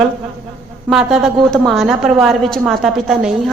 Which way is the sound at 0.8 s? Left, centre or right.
Centre.